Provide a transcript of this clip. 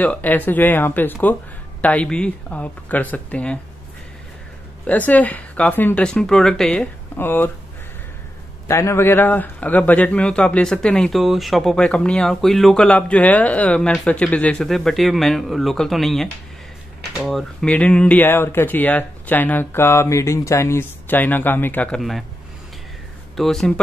ऐसे जो है यहाँ पे इसको टाई भी आप कर सकते हैं। वैसे काफ़ी इंटरेस्टिंग प्रोडक्ट है ये, और टाइनर वगैरह अगर बजट में हो तो आप ले सकते हैं, नहीं तो शॉपोपाई कंपनी है और कोई लोकल आप जो है मैन्युफैक्चर भी देख सकते हैं, बट ये लोकल तो नहीं है और मेड इन इंडिया है। और क्या चाहिए यार, चाइना का मेड इन चाइनीज, चाइना का हमें क्या करना है। तो सिंपल।